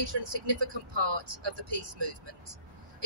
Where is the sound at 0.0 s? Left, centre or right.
Right.